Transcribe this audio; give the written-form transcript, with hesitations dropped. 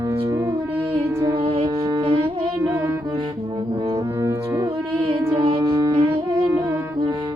ঝরে যায় কেন কুসুম, ঝরে যায় কেন কুসুম।